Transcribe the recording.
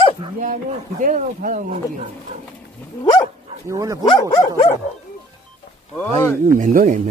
그대로 그대로 받아먹기. 이거 원래 불고 쫓아오더라. 아니, 이거 면도네.